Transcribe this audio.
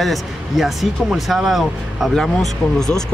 Y así como el sábado hablamos con los dos.